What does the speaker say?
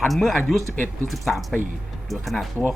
พันธุ์เมื่ออายุ 11-13 ปี โดยขนาดตัว